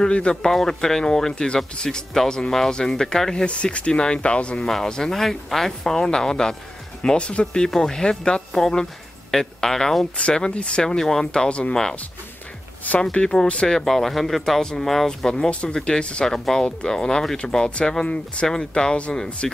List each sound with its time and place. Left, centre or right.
0.0 s speech: centre
3.4 s speech: left
4.6 s speech: centre
10.1 s speech: centre
11.4 s speech: left
13.0 s speech: centre
19.4 s speech: centre